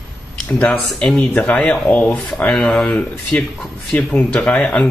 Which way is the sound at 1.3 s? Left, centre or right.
Centre.